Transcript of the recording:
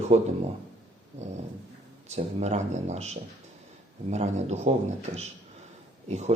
Ходимо, це вмирання наше, вмирання духовне теж. І